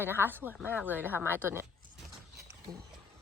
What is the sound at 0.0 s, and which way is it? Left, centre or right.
Speech, centre.